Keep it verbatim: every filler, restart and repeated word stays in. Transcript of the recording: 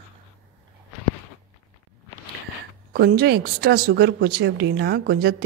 கொஞ்சம் extra sugar போச்சு அப்படின்னா கொஞ்சம்.